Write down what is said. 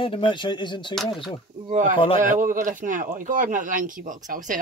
The merch isn't too bad at all. Right, I quite like that. What we got left now? Oh, you got to open that LankyBox. I said.